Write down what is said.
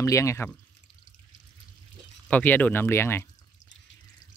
ำเลี้ยงไงครับ พอเพียดูดน้ำเลี้ยงไง